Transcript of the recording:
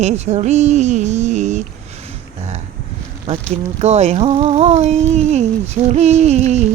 เชอรี่ มากินก้อยหอยเชอรี่